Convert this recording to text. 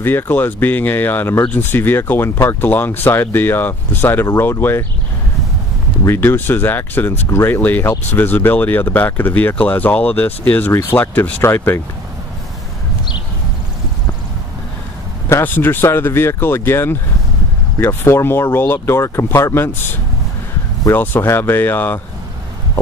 Vehicle as being an emergency vehicle when parked alongside the side of a roadway. Reduces accidents greatly, helps visibility of the back of the vehicle, as all of this is reflective striping. Passenger side of the vehicle, again, we got four more roll-up door compartments. We also have a